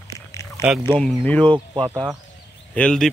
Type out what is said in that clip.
একদম নিরোগ পাতা, হেলদি।